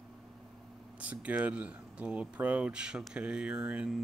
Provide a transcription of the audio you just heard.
It's a good little approach. Okay, you're in